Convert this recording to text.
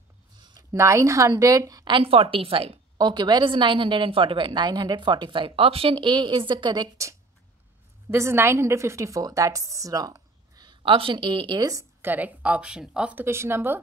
945. Okay, where is 945? 945. Option A is the correct. This is 954. That's wrong. Option A is correct option of the question number.